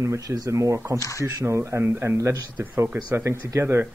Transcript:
Which is a more constitutional and legislative focus. So I think together